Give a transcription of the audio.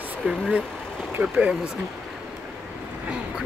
Sevimli köpeğimizin.